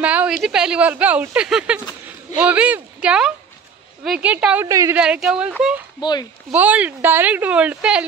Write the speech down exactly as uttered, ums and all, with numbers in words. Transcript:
मैं हुई थी पहली बॉल पे आउट, वो भी क्या विकेट आउट हुई थी डायरेक्ट, क्या बोलते, bold bold, direct bold पहली।